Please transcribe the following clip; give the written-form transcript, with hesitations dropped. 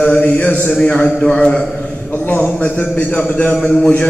يا سميع الدعاء. اللهم ثبت أقدام المجاهدين.